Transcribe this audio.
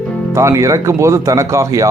தான் இறக்கும்போது தனக்காக